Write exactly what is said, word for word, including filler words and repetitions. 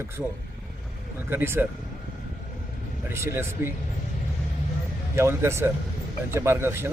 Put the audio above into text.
So Kulkarni sir, additional S P Yawalkar sir यांच्या मार्गदर्शन.